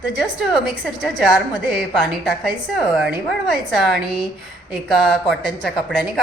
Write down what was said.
तर जस्ट मिक्सरच्या जारमध्ये पाणी टाकायचं आणि वाढवायचं आणि एका कॉटनच्या कपड्याने.